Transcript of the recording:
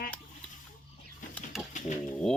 โอ้โห